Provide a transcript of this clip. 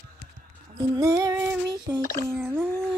You never be shaken.